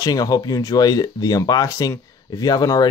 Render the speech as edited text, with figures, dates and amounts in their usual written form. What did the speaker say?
I hope you enjoyed the unboxing. If you haven't already,